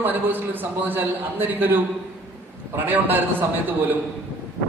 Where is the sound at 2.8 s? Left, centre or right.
Right.